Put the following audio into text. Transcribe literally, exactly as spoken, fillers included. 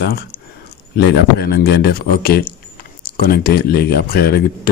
Sànq léegi après nag ngeen def ok, connecté. Léegi après rek.